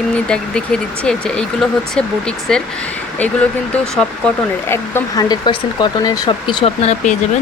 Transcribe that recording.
এমনি দেখিয়ে দিচ্ছি। এই যে এইগুলো হচ্ছে বুটিক্সের, এগুলো কিন্তু সব কটনের, একদম 100% কটনের সব কিছু আপনারা পেয়ে যাবেন।